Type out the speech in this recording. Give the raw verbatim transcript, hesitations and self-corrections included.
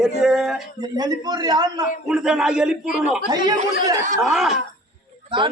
எது? எழுப்பிடுறியான்னா? உனதை நான் எழுப்பிடணும். கையை கொடுத்து. ஆ.